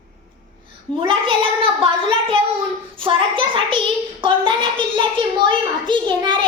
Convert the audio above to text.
मुलाचे लग्न बाजूला ठेवून स्वराज्यासाठी कोंढाण्या किल्ल्याची मोहीम हाती घेणारे.